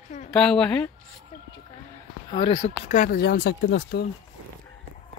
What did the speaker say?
क्या हुआ है? सूख चुका है। और ये सूख चुका है तो जान सकते हैं दोस्तों।